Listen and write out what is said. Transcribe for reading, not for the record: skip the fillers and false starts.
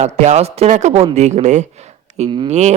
അത്യാവശ്യത്തിനൊക്കെ പൊന്തിക്കണ്. ഇനി.